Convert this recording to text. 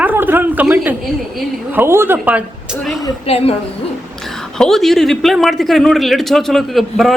ಯಾರು ನೋಡಿದ್ರ ನನ್ನ ಕಮೆಂಟ್? ಇಲ್ಲಿ ಇಲ್ಲಿ. ಹೌದಪ್ಪ. ಇವ್ರಿಗೆ ರಿಪ್ಲೈ ಮಾಡೋದು. ಹೌದು, ಇವ್ರಿಗೆ ರಿಪ್ಲೈ ಮಾಡ್ತಿ ಕರೆ. ನೋಡ್ರಿ, ಲೆಟ್ ಚಲೋ ಚಲೋ ಬರ.